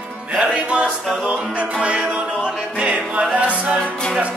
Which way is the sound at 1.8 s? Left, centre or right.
Right.